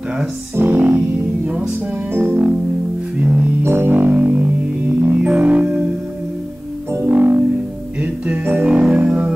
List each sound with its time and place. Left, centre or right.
0.6 s music: right
2.1 s music: right
3.6 s music: right; by 5.9 s centre
7.0 s music: right